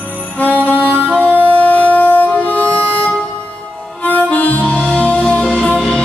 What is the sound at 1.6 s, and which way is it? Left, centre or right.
Music, left.